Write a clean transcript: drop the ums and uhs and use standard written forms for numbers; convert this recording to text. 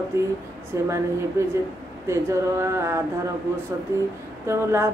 ସେମାନେ ହେବେ ଯେ ତେଜର ଆଧାର ଗୋ ସତୀ। ତେଣୁ ଲାଭ।